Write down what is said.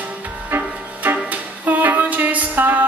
Onde está?